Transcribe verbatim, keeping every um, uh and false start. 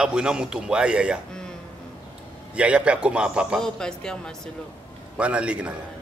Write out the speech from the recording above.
Boye na Mutombo ayaya yaya mpe akóma papa. Oh, pasteur Marcelo. Wana leki na nga.